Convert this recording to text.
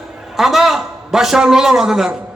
Ama başarılı olamadılar.